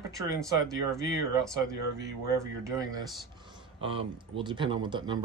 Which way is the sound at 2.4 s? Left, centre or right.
Centre.